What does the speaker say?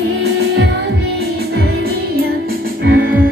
Ave Maria.